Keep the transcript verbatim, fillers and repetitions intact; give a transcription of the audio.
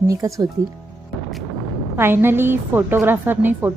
पिकनिकच होती. Finally फोटोग्राफरने photo.